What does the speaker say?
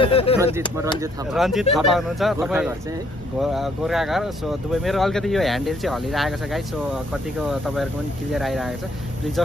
रञ्जित, म रञ्जित थापा। रञ्जित थापा हुनुहुन्छ। तपाईँ गोर्खा घर चाहिँ। गोर्खा घर। सो दुवै मेरो अलिकति यो ह्यान्डल चाहिँ हलिरहेको छ गाइस। सो कतिको तपाईँहरूको पनि क्लियर आइरहेको छ, प्लिज।